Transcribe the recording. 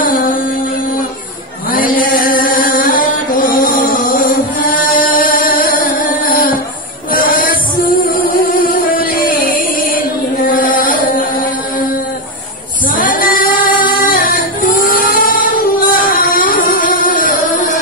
Ala.